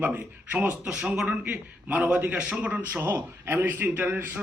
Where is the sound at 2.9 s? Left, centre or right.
Right.